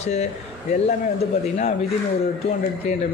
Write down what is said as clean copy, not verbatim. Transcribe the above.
இது எல்லாமே வந்து பார்த்திங்கன்னா விதின் ஒரு 200-300.